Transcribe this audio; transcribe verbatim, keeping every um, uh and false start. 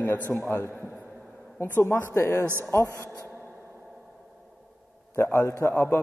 Er zum Alten. Und so machte er es oft. Der Alte aber